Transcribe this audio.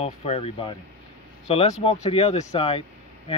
For everybody. So let's walk to the other side.